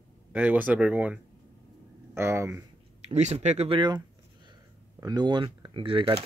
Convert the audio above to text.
Hey, what's up, everyone? Recent pickup video, a new one. I got